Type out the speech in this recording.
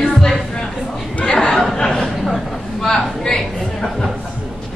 Yeah. Wow, great.